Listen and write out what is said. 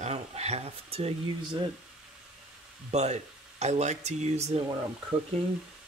I don't have to use it, but I like to use it when I'm cooking.